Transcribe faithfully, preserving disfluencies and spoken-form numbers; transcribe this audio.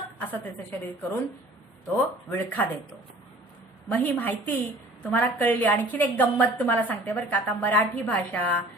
असं त्याचं शरीर करून तो विळखा देतो. मग ही माहिती तुम्हाला कळली. आणखीन एक गंमत तुम्हाला सांगते बरं का. आता मराठी भाषा.